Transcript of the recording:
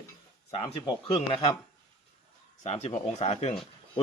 36ครึ่งนะครับ 36 องศาครึ่ง